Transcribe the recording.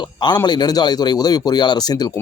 ஆனைமலை நெடுஞ்சாலைத்துறை உதவி பொறியாளர் செந்தில்குமார்.